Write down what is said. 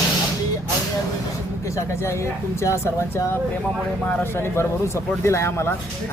आपली Avni agro industries मुख्य शाखा जी आहे, तुमच्या सर्वांच्या प्रेमामुळे महाराष्ट्राने भरभरून सपोर्ट दिला आहे आम्हाला.